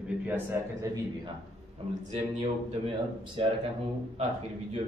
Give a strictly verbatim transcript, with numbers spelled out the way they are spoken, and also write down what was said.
بێت یاساکەت لەبیر بی. ها، ئەم زێم نییە و دەمێ پرسیارەکان هەموو ئاخری ڤیدیۆ.